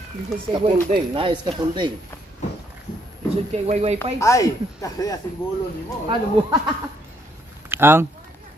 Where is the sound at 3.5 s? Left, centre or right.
Right.